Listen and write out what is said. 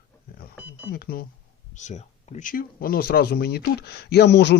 Я вмикну. Все, включив. Воно зразу мені тут. Я можу.